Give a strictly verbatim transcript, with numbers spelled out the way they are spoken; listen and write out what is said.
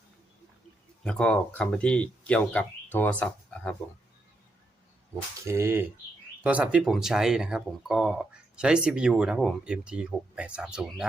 แล้วก็คำไปที่เกี่ยวกับโทรศัพท์นะครับผม โอเค โทรศัพท์ที่ผมใช้นะครับผมก็ใช้ CPU นะครับผม เอ็ม ที หกแปดสามศูนย์นะ